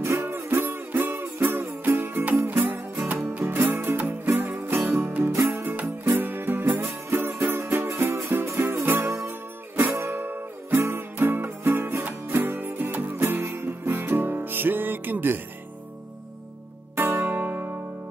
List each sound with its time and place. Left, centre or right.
0.2 s music: right
16.9 s music: right
17.2 s music: right